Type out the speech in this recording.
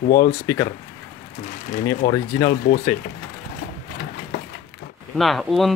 Wall speaker. Ini original Bose. Nah,